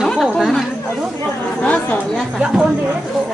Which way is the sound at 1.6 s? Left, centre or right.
Centre.